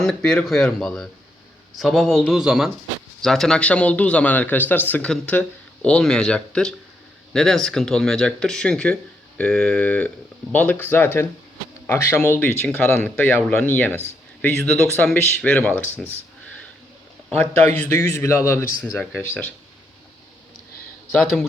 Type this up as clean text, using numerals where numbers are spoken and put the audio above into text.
Bir yere koyarım balığı. Sabah olduğu zaman, zaten akşam olduğu zaman arkadaşlar sıkıntı olmayacaktır. Neden sıkıntı olmayacaktır? Çünkü balık zaten akşam olduğu için karanlıkta yavrularını yiyemez. Ve %95 verim alırsınız. Hatta %100 bile alabilirsiniz arkadaşlar. Zaten bu